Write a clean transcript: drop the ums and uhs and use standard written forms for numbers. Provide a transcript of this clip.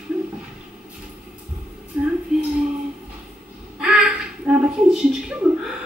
Aferin. Aa, bakayım dişin çıkıyor mu?